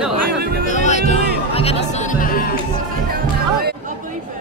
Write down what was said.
No, I don't. I got a sun in my eyes.